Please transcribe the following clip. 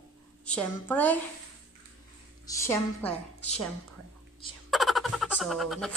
Syempre, syempre, syempre, syempre. So, next.